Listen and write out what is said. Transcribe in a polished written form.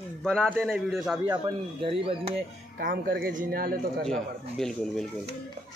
बनाते नहीं वीडियोस। अभी अपन गरीब आदमी है, काम करके जीने वाले तो करना पड़ता है। बिल्कुल बिल्कुल।